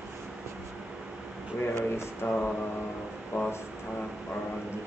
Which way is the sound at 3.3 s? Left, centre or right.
Left.